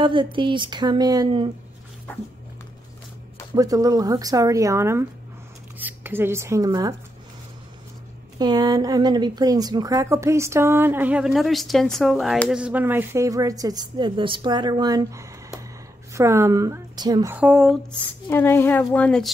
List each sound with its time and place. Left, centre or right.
0.0 s speech: centre
3.5 s a woman's voice: centre
8.4 s a woman's voice: centre
18.3 s speech: centre